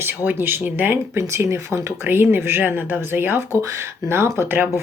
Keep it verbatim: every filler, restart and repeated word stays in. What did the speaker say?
Сьогоднішній день Пенсійний фонд України вже надав заявку на потребу.